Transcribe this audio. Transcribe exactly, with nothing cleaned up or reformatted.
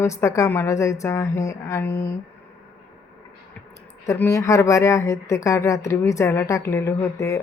वाजता कामाला जायचं आहे आणि तर मी हरभरे आहेत ते काल रात्री भिजायला टाकलेले होते.